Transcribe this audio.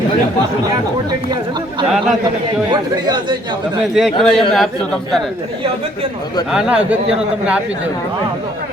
ના ના, તમે કયો, તમે જે કહેવાય અમે આપશું તમ તારે. ના ના, અગત્યનો તમને આપી દેવું.